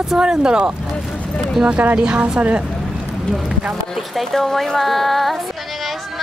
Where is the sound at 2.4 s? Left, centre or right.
Right.